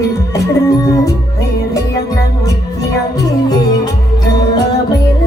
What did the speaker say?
หรือให้เรียงนั่งเคียงที่เธอไม่